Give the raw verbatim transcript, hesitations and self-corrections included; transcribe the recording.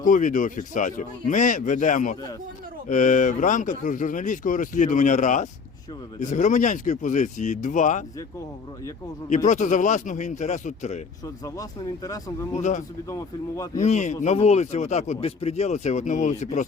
Яку відеофіксацію? Ми ведемо е, в рамках журналістського розслідування раз, Що ви ведете? з громадянської позиції два, З якого гро- якого журналіста? і просто за власного інтересу три. Що за власним інтересом ви можете Да. собі вдома фільмувати? як вас Ні, на вулиці, отак от безпреділу, це от на Ні, вулиці просто.